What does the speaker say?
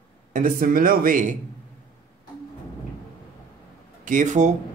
In the similar way, K4